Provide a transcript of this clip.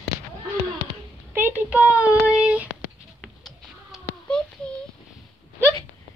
Baby boy. Baby. Look.